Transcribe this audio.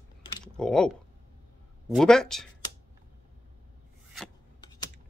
Whoa. Woobat.